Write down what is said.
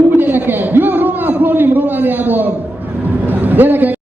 Gyerekek, jön Román Florim Romániából. Gyerekek!